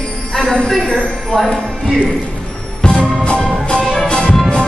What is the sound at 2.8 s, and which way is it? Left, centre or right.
Music, centre.